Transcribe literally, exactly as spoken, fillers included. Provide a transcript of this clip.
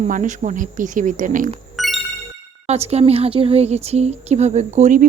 মানুষ মনে হয় পৃথিবীতে নেই। আজকে আমি হাজির হয়ে গেছি কিভাবে গরিবই।